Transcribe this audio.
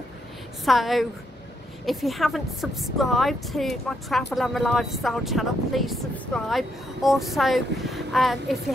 So if you haven't subscribed to my travel and my lifestyle channel, please subscribe. Also, if you